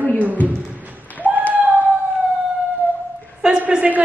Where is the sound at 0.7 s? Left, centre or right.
Right.